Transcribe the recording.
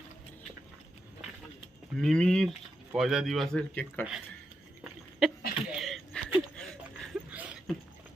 মিমির পয়লা দিবসের কেক কাটতে।